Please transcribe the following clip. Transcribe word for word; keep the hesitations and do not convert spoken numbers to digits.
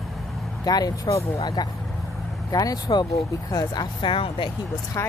Got in trouble. I got, got in trouble because I found that he was hiding.